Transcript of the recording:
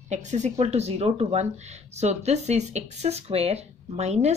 X is equal to 0 to 1. So this is x square minus